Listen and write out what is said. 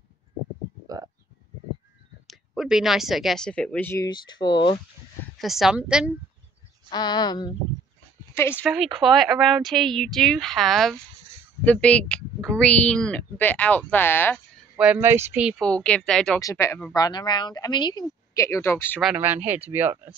But would be nice, I guess, if it was used for something. But it's very quiet around here. You do have the big green bit out there where most people give their dogs a bit of a run around. I mean, you can get your dogs to run around here, to be honest.